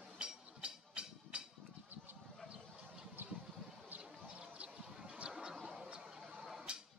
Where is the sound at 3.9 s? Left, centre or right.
Right.